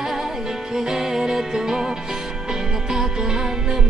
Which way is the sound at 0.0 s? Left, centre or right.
Centre.